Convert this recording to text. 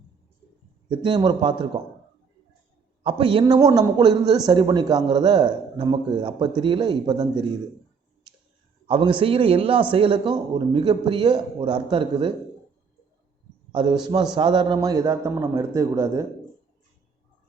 எத்தனை முறை பார்த்துருக்கோம். அப்போ என்னவோ நமக்குள்ளே இருந்தது சரி பண்ணிக்காங்கிறத நமக்கு அப்போ தெரியல, இப்போ தான் தெரியுது. அவங்க செய்கிற எல்லா செயலுக்கும் ஒரு மிகப்பெரிய ஒரு அர்த்தம் இருக்குது. அது சும்மா சாதாரணமாக யதார்த்தமாக நம்ம எடுத்துக்கக்கூடாது.